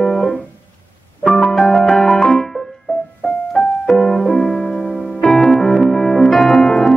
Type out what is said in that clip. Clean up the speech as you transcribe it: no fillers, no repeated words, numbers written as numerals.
(no speech)